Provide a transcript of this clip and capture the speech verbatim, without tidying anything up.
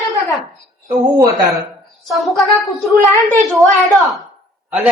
કાકા. તો હું અત્યારે? શંભુ કાકા કૂતરું લાવે ને તે જોવા હેડો. અલે.